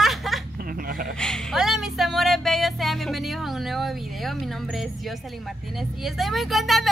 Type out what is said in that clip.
Hola mis amores bellos, sean bienvenidos a un nuevo video. Mi nombre es Jocelyn Martínez y estoy muy contenta.